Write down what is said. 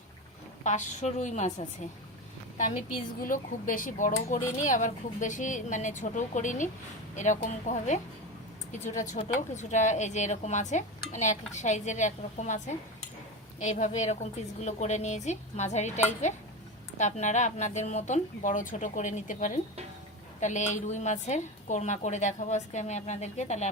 500 রুই মাছ আছে। তা আমি পিসগুলো খুব বেশি বড় করিনি, আবার খুব বেশি মানে ছোটও করিনি, এরকমভাবে কিছুটা ছোট কিছুটা এই যে এরকম আছে, মানে এক এক সাইজের একরকম আছে। এইভাবে এরকম পিসগুলো করে নিয়েছি মাঝারি টাইপের। তা আপনারা আপনাদের মতন বড় ছোট করে নিতে পারেন। তাহলে এই রুই মাছের কোরমা করে দেখাবো আজকে আমি আপনাদেরকে। তাহলে।